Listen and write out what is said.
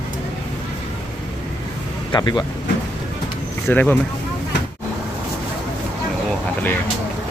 กลับดีกว่า ซื้ออะไรเพิ่มไหม โอ้อาหารทะเล